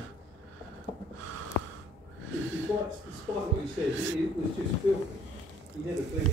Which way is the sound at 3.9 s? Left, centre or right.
Right.